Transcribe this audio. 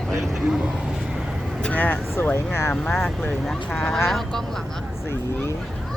เนี่ยสวยงามมากเลยนะคะ ทำไมไม่เอากล้องหลังอะ สี